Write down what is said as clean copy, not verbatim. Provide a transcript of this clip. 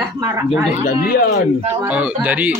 Udah kejadian. Oh, jadi.